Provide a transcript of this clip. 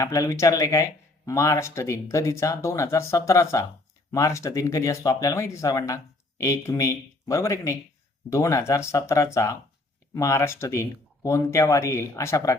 आपल्याला विचारलंय काय? महाराष्ट्र दिन कधीचा? 2017चा. महाराष्ट्र दिन कधी असतो आपल्याला माहिती सर्वांना, 1 मे, बरोबर आहे की नाही? 2017चा महाराष्ट्र दिन कोणत्या वारी येईल अशा प्रकारे.